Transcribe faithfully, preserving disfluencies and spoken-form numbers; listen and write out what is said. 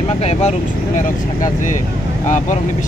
Maka eba rung sukunai rok saka je borokni.